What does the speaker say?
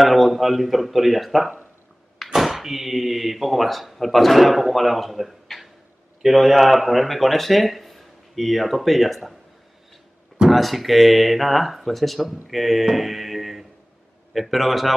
Al interruptor y ya está. Y poco más. Al pasar ya poco más le vamos a hacer. Quiero ya ponerme con ese y a tope y ya está. Así que nada, pues eso, que espero que os haya